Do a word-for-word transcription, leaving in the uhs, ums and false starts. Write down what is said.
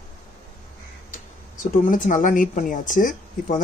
So two minutes நல்லா NEET பண்ணியாச்சு. இப்போ வந்து.